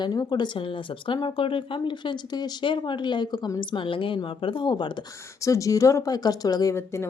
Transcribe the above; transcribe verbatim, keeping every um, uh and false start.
ನೀವು ಕೂಡ ಚಾನಲ್ನ ಸಬ್ಸ್ಕ್ರೈಬ್ ಮಾಡ್ಕೊಳ್ರಿ, ಫ್ಯಾಮಿಲಿ ಫ್ರೆಂಡ್ಸ್ ಜೊತೆಗೆ ಶೇರ್ ಮಾಡಿರಿ, ಲೈಕ್ ಕಮೆಂಟ್ಸ್ ಮಾಡ್ಲಂಗೆ ಏನು ಮಾಡಬಾರ್ದು ಹೋಗಬಾರ್ದು. ಸೊ ಜೀರೋ ರೂಪಾಯಿ ಖರ್ಚೊಳಗೆ ಇವತ್ತಿನ.